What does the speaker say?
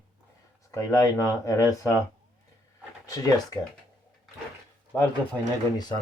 Skyline'a RS-a 30. Bardzo fajnego Nissana.